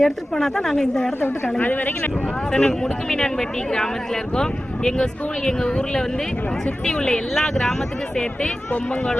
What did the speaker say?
எடுத்துட்டு போனா தான் நாங்கள் இந்த இடத்த விட்டு கிளம்பி. அது வரைக்கும் நாங்கள் முடுக்குமீனான்பட்டி கிராமத்தில் இருக்கோம். எங்கள் ஸ்கூல் எங்கள் ஊரில் வந்து சுற்றி உள்ள எல்லா கிராமத்துக்கும் சேர்த்து கொம்பங்குளம்.